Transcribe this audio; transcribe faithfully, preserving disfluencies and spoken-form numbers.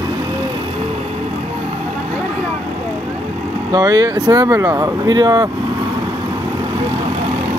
No, io, se ne là, video.